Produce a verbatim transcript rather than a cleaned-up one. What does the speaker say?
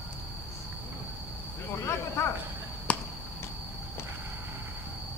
Orlando.